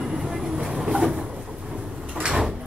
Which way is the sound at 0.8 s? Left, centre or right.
Centre.